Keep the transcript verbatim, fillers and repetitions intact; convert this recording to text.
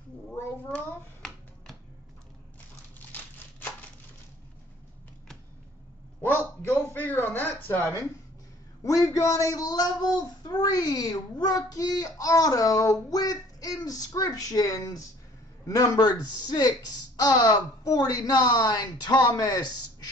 Provorov. Well, go figure on that timing. We've got a level three rookie auto with inscriptions, numbered six of forty-nine, Thomas.